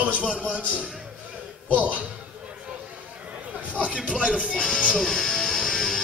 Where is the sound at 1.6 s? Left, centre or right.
Right.